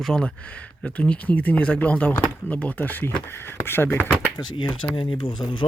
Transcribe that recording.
Że tu nikt nigdy nie zaglądał, no bo też i przebieg, też i jeżdżenia nie było za dużo.